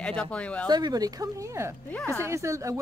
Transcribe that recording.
I definitely will. So everybody, come here. Yeah. Because it is a